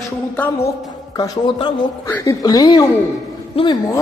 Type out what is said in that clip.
Cachorro tá louco. O cachorro tá louco. Leon, não me morde.